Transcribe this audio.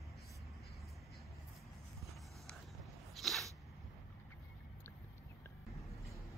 (no speech)